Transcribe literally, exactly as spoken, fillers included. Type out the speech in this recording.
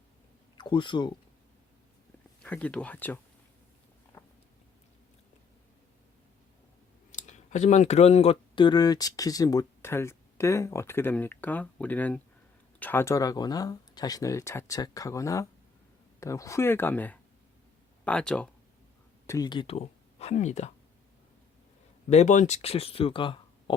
고수하기도 하죠. 하지만 그런 것들을 지키지 못할 때 어떻게 됩니까? 우리는 좌절하거나 자신을 자책하거나 후회감에 빠져 들기도 합니다. 매번 지킬 수가